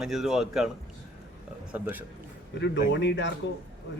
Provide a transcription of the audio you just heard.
ചെയ്തൊരു വർക്കാണ്. സന്തോഷം. ഒരു ഡോണി ഡാർക്കോ.